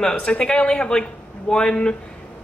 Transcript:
Most. I think I only have like one